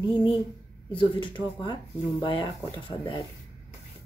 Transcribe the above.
Nini hizo vitu toa kwa nyumba yako tafadhali.